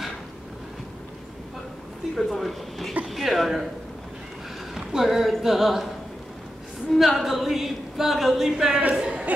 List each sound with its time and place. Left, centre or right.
2.1 s a woman's voice: centre
4.7 s a woman's voice: centre
6.9 s a woman's voice: centre
8.9 s speech: centre